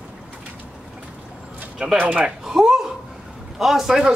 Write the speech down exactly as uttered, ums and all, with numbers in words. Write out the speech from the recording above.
準備好未？啊，洗頭。